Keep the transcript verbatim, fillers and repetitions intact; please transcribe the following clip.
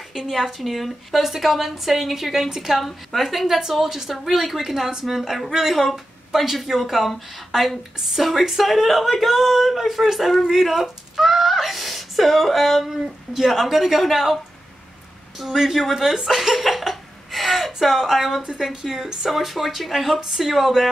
In the afternoon. Post a comment saying if you're going to come. But I think that's all, just a really quick announcement. I really hope a bunch of you will come. I'm so excited, oh my god, my first ever meetup. Ah! So um, yeah, I'm gonna go now. Leave you with this. So I want to thank you so much for watching. I hope to see you all there.